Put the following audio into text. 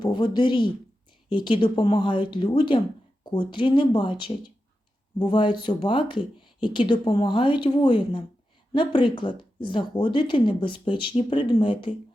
Поводирі, які допомагають людям, котрі не бачать. Бувають собаки, які допомагають воїнам, наприклад, знаходити небезпечні предмети.